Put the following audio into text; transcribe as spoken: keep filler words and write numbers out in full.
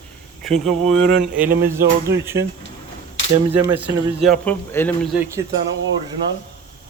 Çünkü bu ürün elimizde olduğu için temizlemesini biz yapıp elimizde iki tane orijinal.